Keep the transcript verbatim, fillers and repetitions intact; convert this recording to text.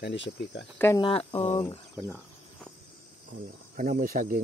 Kani sa pikas. Kana og Oo, kana. Oh, kana may saging.